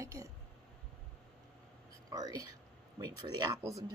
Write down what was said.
Like it. Sorry. Waiting for the apples and